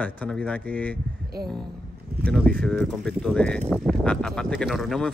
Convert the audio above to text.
Esta Navidad que nos dice del convento de... Aparte que nos reunimos en